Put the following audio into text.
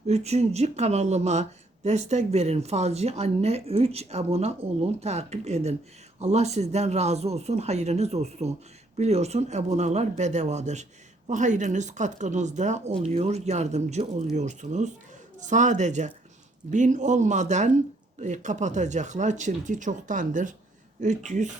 Üçüncü kanalıma destek verin. Falcı Anne 3 abone olun, takip edin. Allah sizden razı olsun, hayrınız olsun. Biliyorsun aboneler bedavadır. Ve hayrınız katkınızda oluyor, yardımcı oluyorsunuz. Sadece 1000 olmadan kapatacaklar çünkü çoktandır. 300.